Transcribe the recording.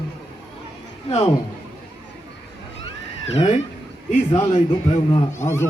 Śmiało. Okay. I zalej do pełna azotu.